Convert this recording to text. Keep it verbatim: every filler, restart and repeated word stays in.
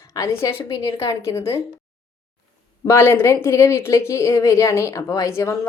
അതിനുശേഷം പിന്നീട് കാണിക്കുന്നത് ബാലേന്ദ്രൻ തിരികെ വീട്ടിലേക്ക് വരികയാണ്. അപ്പോൾ വൈജ വന്ന്.